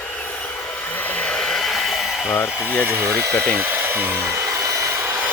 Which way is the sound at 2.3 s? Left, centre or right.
Left.